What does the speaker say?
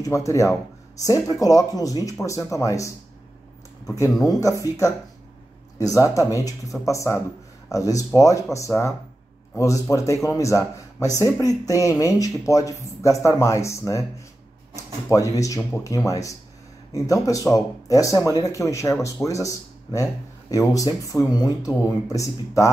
De material. Sempre coloque uns 20% a mais, porque nunca fica exatamente o que foi passado. Às vezes pode passar, ou às vezes pode até economizar, mas sempre tenha em mente que pode gastar mais, né? Você pode investir um pouquinho mais. Então, pessoal, essa é a maneira que eu enxergo as coisas, né? Eu sempre fui muito precipitado.